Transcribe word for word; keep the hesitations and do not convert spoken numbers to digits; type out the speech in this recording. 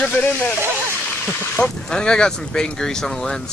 Rip it in there. Oh, I think I got some bacon grease on the lens.